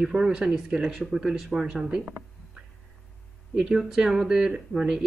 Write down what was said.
Deformation scale 145 point something. এটি হচ্ছে আমাদের মানে।